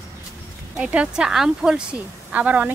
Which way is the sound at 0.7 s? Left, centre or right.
Centre.